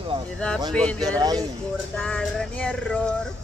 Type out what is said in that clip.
Me da pena recordar mi error.